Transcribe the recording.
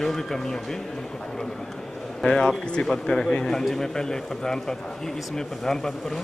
जो भी कमी होगी उनको पूरा करूँगा। है, आप किसी पद पर रहे हैं? हाँ जी, मैं पहले प्रधान पद, इसमें प्रधान पद पर हूँ।